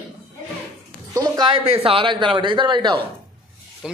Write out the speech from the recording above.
तुम काय बेसहारा की तरह बैठे, इधर बैठा हो। तुम।